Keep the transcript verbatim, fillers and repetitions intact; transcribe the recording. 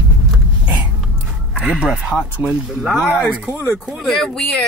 Your breath hot, twin. Lies, cool it, cool it. You're weird.